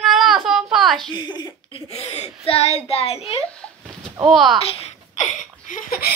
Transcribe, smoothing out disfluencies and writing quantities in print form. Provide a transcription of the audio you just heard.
Lasă-o în pace. Salutare! Oa.